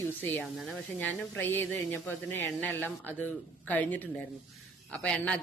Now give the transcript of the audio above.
Use ചെയ്യാവുന്നതാണ്. പക്ഷെ ഞാൻ ഫ്രൈ ചെയ്ത് കഴിഞ്ഞപ്പോൾ തന്നെ എണ്ണ എല്ലാം അത് കഴിഞ്ഞിട്ടുണ്ടായിരുന്നു. അപ്പോൾ എണ്ണ.